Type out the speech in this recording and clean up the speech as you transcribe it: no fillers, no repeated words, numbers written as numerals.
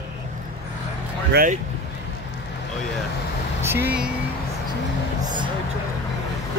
Right? Oh yeah. Cheese, cheese.